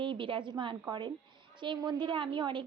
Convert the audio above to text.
বিরাজমান করেন। সেই মন্দিরে আমি অনেক।